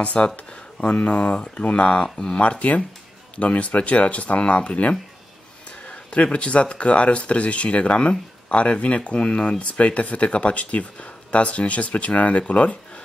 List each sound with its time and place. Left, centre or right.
0.0 s speech: left
2.4 s speech: left